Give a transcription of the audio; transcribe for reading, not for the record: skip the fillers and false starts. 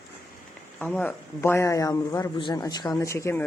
Ama bayağı yağmur var. Bu yüzden açık alanda çekemiyorum.